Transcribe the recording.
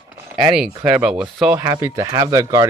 Annie and Clarabell were so happy to have their garden.